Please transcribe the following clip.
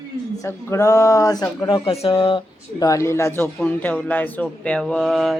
सगळं सगळं कसं डॉलीला झोपून ठेवलाय सोफ्यावर.